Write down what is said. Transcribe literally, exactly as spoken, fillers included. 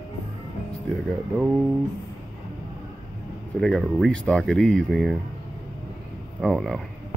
Still got those. So they got a restock of these in. I don't know.